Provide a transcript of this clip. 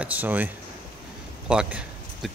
So we plug the